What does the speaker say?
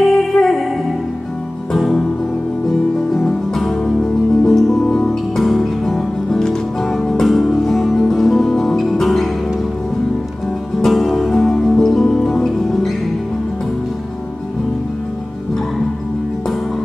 Leaving.